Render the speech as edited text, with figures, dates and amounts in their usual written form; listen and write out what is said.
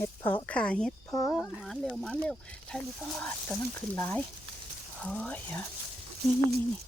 ห็ดเผาะค่ะ เห็ดเผาะ มาเร็ว มาเร็ว ถ่ายรูป กำลังขึ้นหลาย เฮ้ย นี่ นี่ นี่ นี่